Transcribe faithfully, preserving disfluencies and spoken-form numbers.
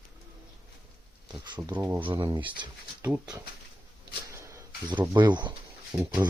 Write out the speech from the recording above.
Так що дрова вже на місці. Тут зробив.